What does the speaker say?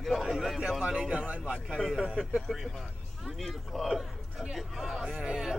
如果聽翻你就撚滑稽啊！ We need a card. Yeah.